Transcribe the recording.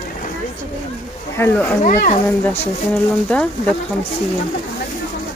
حلو قوي ده كمان ده، شايفين اللون ده؟ ده ب50.